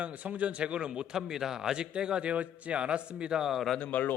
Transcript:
성전 재건을 못합니다. 아직 때가 되었지 않았습니다. 라는 말로.